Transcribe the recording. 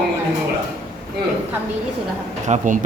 ทำดีที่สุดแล้วครับ ครับผม